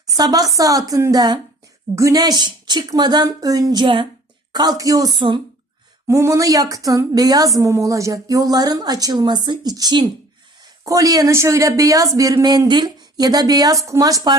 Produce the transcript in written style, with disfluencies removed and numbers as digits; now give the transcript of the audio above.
Sabah saatinde güneş çıkmadan önce kalkıyorsun. Mumunu yaktın. Beyaz mum olacak. Yolların açılması için. Kolyeni şöyle beyaz bir mendil ya da beyaz kumaş.